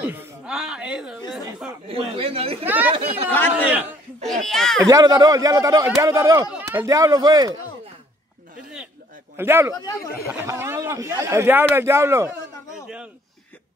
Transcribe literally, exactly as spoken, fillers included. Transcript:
Ah, eso es. El diablo tardó, el diablo tardó, el diablo tardó. El diablo fue. El diablo. El diablo, el diablo.